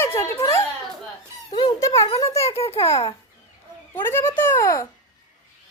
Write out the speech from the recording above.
চটে পড়ো। তুমি উঠতে পারবে না তো একা একা, পড়ে যাবে তো।